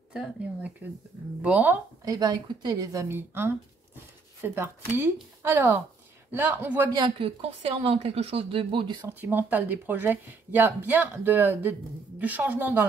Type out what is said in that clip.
Et on a que deux. Bon, et eh ben écoutez les amis, hein, c'est parti. Alors, là, on voit bien que concernant quelque chose de beau, du sentimental, des projets, il y a bien du changement dans